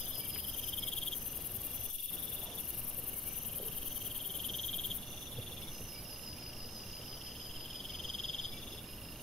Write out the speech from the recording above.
(no speech)